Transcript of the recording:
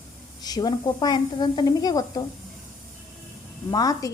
ಶಿವನ ಕೋಪ ಎಂಥದಂತ ನಿಮಗೆ ಗೊತ್ತು. ಮಾತಿಗೆ.